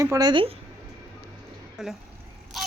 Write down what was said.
পড়াই দিই, চলো।